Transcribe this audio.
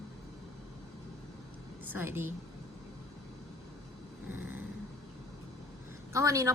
สวยดี ก็วันนี้น้อง